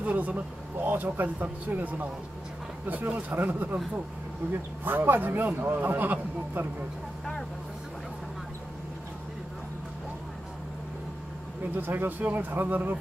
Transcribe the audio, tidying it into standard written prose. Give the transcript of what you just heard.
들어서는 또 저까지 다 수영해서 나와. 그러니까 수영을 잘하는 사람도 여기 확 빠지면 당황하고 못하는 거예요. 그러니까 이제 자기가 수영을 잘한다는 걸.